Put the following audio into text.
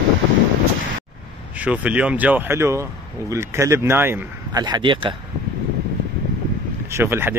شوف اليوم جو حلو والكلب نايم على الحديقة. شوف الحديقة.